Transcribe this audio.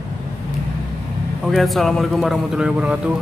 Oke, assalamualaikum warahmatullahi wabarakatuh.